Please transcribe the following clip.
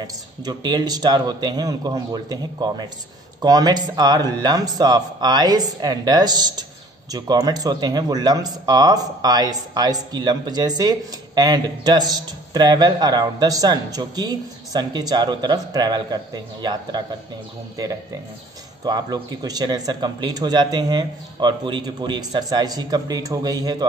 जो tailed star होते हैं उनको हम बोलते हैं comets. Comets are lumps of ice and dust. जो कॉमेट्स होते हैं वो lumps of ice, ice की लंप जैसे, and dust travel around the sun, जो कि सन के चारों तरफ ट्रैवल करते हैं, यात्रा करते हैं, घूमते रहते हैं। तो आप लोग की question answer complete हो जाते हैं और पूरी की पूरी एक्सरसाइज ही कंप्लीट हो गई है। तो।